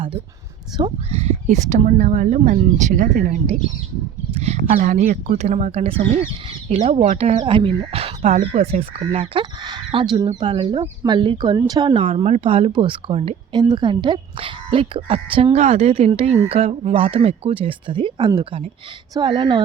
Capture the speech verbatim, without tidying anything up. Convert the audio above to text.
కాదు. సో ఇష్టమున్న వాళ్ళు మంచిగా తినండి, అలా అని ఎక్కువ తినమాకండి సుమి. ఇలా water I mean పాలు పోసేసుకున్నాక ఆ జున్ను పాలల్లో మళ్ళీ కొంచెం నార్మల్ పాలు పోసుకోండి. ఎందుకంటే లైక్ అచ్చంగా అదే తింటే ఇంకా వాతం ఎక్కువ చేస్తుంది, అందుకని. సో అలా.